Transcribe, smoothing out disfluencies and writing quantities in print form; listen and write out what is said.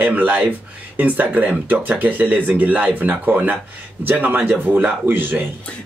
M live, Instagram Dr Khehlelezi, ngi live nakhona njengamanje, vula uyizwele.